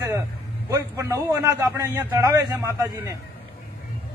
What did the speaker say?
કોઈ પણ નવું અનાજ આપણે અહીંયા ચડાવે છે માતાજીને.